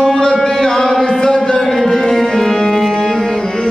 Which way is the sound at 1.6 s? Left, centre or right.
Centre.